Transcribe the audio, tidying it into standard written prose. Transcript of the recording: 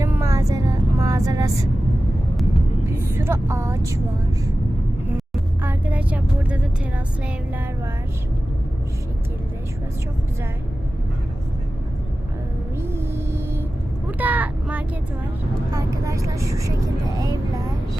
Manzarası. Bir sürü ağaç var. Arkadaşlar, burada da teraslı evler var. Şu şekilde. Şurası çok güzel. Ay. Burada market var. Arkadaşlar, şu şekilde evler.